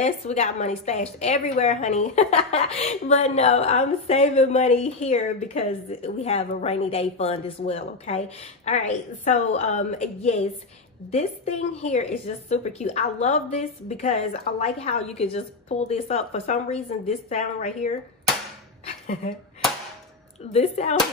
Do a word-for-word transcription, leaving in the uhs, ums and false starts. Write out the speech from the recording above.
Yes, we got money stashed everywhere, honey. But no, I'm saving money here because we have a rainy day fund as well, okay? All right, so um, yes, this thing here is just super cute. I love this because I like how you can just pull this up. For some reason, this sound right here, this sound